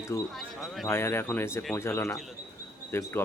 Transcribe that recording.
কিন্তু ভাই আর এখনও এসে পৌঁছালো না, তো একটু।